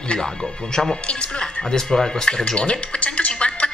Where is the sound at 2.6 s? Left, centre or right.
Left.